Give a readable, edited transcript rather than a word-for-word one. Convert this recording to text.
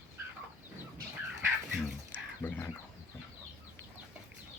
เบิ่งหางเขาครับ